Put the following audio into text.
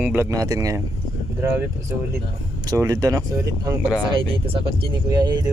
Vlog natin ngayon. Grabe po, sulit. Sulit ano? Sulit ang pagsakay dito sa kotse ni Kuya Edu.